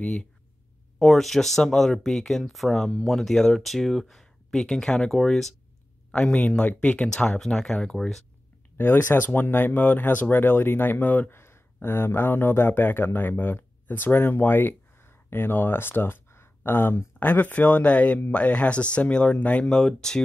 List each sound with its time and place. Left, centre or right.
0.0 s speech: centre
0.9 s speech: centre
6.1 s speech: left
7.2 s speech: centre
8.7 s speech: left
11.2 s speech: left
17.2 s speech: left
19.7 s speech: centre